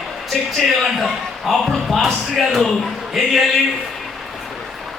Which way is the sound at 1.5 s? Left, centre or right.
Centre.